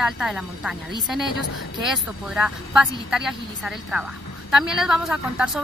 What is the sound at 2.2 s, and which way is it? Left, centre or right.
A woman's voice, centre.